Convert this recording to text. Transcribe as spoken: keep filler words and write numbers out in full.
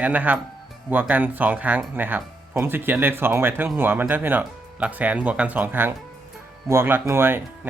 นนะครับ บวกกัน สอง ครั้งนะครับ ผมจะเขียนเลข สอง ไว้ทั้งหัวมันได้พี่น้องหลักแสนบวกกัน สอง ครั้ง บวกหลักหน่วย